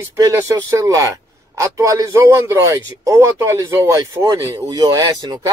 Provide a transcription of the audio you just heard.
Espelha seu celular. Atualizou o Android ou atualizou o iPhone, o iOS no caso.